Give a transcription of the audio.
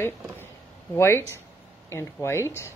White and white.